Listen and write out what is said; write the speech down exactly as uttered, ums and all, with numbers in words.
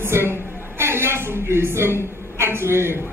Sɛm a ɛyɛ asomdwoesɛm akyerɛ yɛn.